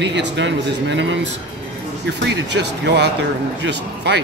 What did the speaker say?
He gets done with his minimums, you're free to just go out there and just fight.